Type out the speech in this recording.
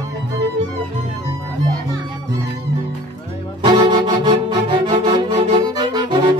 (no speech)